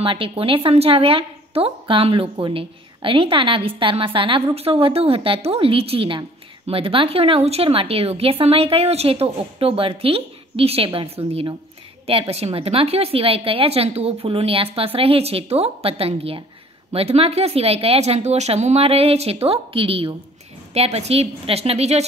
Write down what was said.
માટે કોને સમજાવ્યા? તો ગામ લોકોને. અનિતાના વિસ્તારમાં સાના વૃક્ષો વધુ હતા? તો લીચીના. મધમાખીઓના ઉછેર માટે યોગ્ય સમય કયો છે? તો ઓક્ટોબરથી ડિસેમ્બર સુધીનો. ત્યાર પછી મધમાખીઓ સિવાય કયા જંતુઓ ફૂલોની આસપાસ રહે છે? તો પતંગિયા. મધમાખીઓ સિવાય કયા જંતુઓ સમૂહમાં રહે છે? તો કીડીઓ. ત્યાર પછી પ્રશ્ન બીજો.